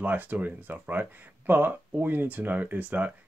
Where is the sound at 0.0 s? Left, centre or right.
Right.